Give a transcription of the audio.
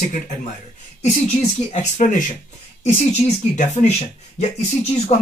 Secret admirer. इसी चीज की एक्सप्लेनेशन, इसी चीज की डेफिनेशन या इसी चीज को।